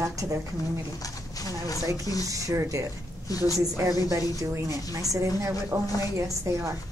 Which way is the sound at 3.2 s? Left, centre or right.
Left.